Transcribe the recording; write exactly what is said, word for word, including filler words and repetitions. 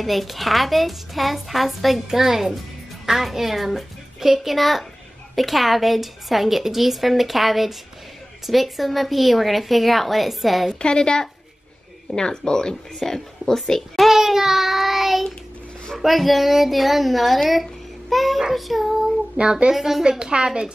The cabbage test has begun. I am kicking up the cabbage so I can get the juice from the cabbage to mix with my pee, and we're gonna figure out what it says. Cut it up, and now it's boiling, so we'll see. Hey guys, we're gonna do another baby show. Now this is the cabbage.